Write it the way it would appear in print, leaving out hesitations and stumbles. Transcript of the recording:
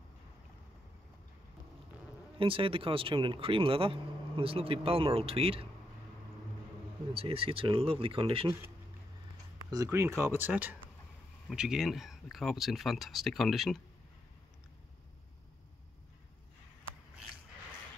Inside, the car's trimmed in cream leather with this lovely Balmoral tweed. You can see the seats are in lovely condition. There's a green carpet set, which again, the carpet's in fantastic condition.